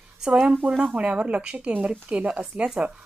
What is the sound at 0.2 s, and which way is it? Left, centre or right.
A woman's voice, centre.